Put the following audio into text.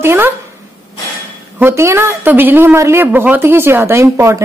होती है ना, तो बिजली हमारे लिए बहुत ही ज्यादा इंपॉर्टेंट।